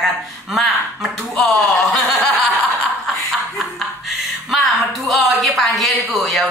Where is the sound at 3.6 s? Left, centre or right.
Centre.